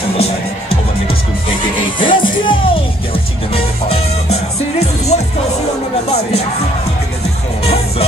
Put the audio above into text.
Let's go! See, this is West Coast. You don't know about this.